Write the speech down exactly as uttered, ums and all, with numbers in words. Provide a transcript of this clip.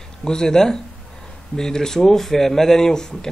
الجزء ده بيدرسوه في مدني وفي.